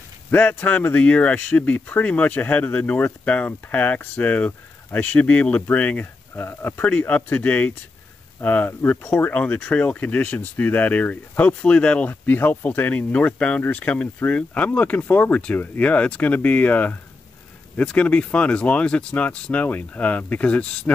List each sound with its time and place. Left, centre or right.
0.3 s speech: left